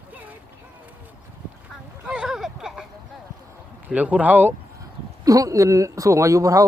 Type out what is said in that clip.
เรื่องผู้เฒ่า เงินสูงอายุผู้เฒ่า